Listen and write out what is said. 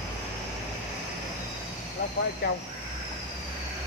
Lót khói ở trong.